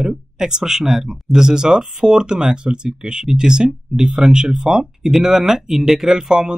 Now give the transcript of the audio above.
ഒരു expression ആയിരുന്നു. This is our fourth Maxwell's equation, which is in differential form. ഇതിന്റെ തന്നെ integral form.